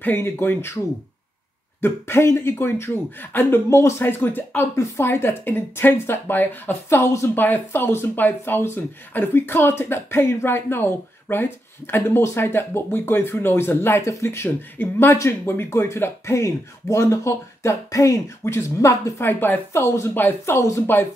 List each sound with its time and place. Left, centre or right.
0.0 s speech: left
1.8 s speech: left
4.6 s speech: left
5.0 s speech: left
7.3 s speech: left
14.8 s speech: left
18.4 s speech: left
19.2 s speech: left
19.7 s speech: left
20.2 s speech: left
20.5 s speech: left
20.8 s speech: left